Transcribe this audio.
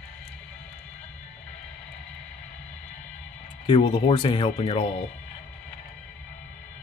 Okay, well, the horse ain't helping at all.